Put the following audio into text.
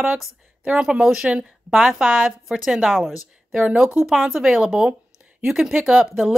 They're on promotion. Buy 5 for $10. There are no coupons available. You can pick up the